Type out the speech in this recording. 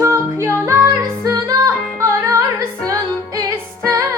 Çok yanarsın ah ararsın ister.